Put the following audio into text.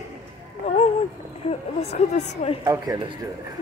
Oh my God. Let's go this way. Okay, let's do it.